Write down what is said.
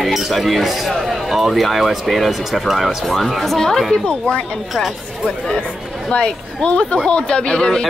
I've used all of the iOS betas except for iOS 1. Because a lot of people weren't impressed with this. Like, well, with the whole WWDC.